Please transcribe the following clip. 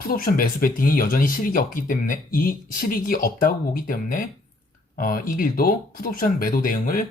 풋옵션 매수 베팅이 여전히 실익이 없기 때문에, 이 실익이 없다고 보기 때문에 익일도 풋옵션 매도 대응을